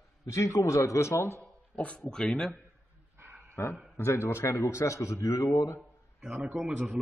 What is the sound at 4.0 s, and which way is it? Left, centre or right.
Speech, left.